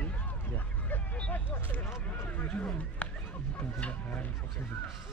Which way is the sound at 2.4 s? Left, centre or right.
Left.